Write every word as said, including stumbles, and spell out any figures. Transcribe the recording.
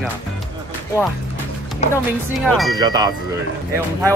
啊！哇，遇到明星啊！我只是比较大只而已。哎，我们拍。